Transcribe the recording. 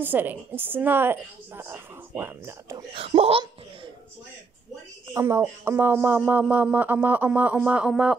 Setting. It's not. Well, I'm not. Mom! I'm out. I'm out. I'm out. I'm out. I'm out. I'm out. I'm out. I'm out. I'm out.